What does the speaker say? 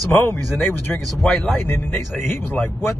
Some homies, and they was drinking some White Lightning, and they said, he was like, what